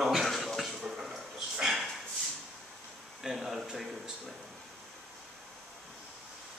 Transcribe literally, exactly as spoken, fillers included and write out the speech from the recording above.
About superconductors. And I'll try to explain.